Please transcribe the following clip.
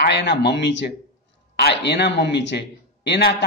આ એના મમ્મી છે, આ એના મમ્મી છે, એના.